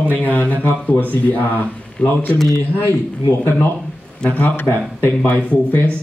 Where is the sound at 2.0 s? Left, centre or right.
Centre.